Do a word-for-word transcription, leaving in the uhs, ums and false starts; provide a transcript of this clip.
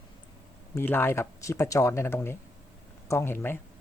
มีลายแบบชีพจรเนี่ยนะตรงนี้ กล้องเห็นไหม